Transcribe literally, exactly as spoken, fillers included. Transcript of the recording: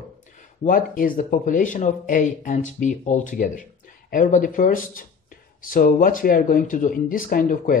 What is the population of A and B altogether? Everybody first. So what we are going to do in this kind of question?